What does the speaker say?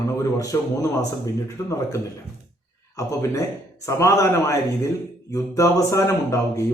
ഒരു വർഷവും 3 മാസം പിന്നിട്ടിട്ട് നടക്കുന്നില്ല. അപ്പോൾ പിന്നെ സമാധാനമായ രീതിയിൽ യുദ്ധാവസാനം ഉണ്ടാവുകയും.